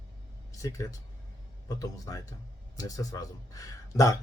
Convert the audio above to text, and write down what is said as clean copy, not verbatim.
Секрет. Потом узнаете. Не все сразу. Да.